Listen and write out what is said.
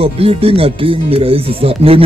Building a team ni rahisi sana.